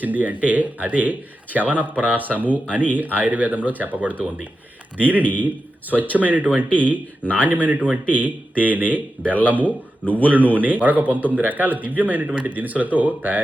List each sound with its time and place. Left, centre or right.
0.0 s speech: right